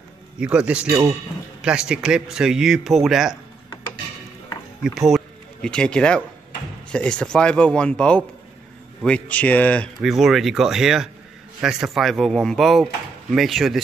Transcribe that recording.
You got this little plastic clip, so you pull that, you take it out. So it's the 501 bulb, which we've already got here. That's the 501 bulb. Make sure this